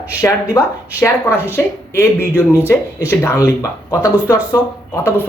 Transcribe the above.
Share দিবা, share করা শেষে এই ভিডিওর নিচে এসে ডান লিখবা। কথা বুঝতে পারছো? কথা বুঝতে।